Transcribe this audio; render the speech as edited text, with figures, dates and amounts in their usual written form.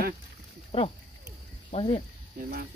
ប្រុសមកនេះ។